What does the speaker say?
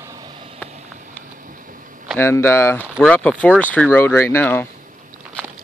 And we're up a forestry road right now.